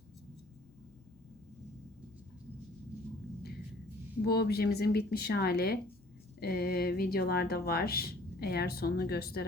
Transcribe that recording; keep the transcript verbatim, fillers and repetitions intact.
Bu objemizin bitmiş hali e, videolarda var. Eğer sonunu göster.